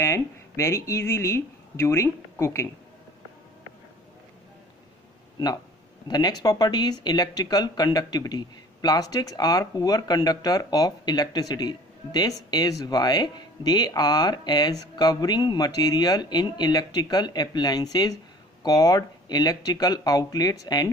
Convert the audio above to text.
Pan very easily during cooking. Now the next property is electrical conductivity. Plastics are poor conductor of electricity. This is why they are as covering material in electrical appliances, cord, electrical outlets and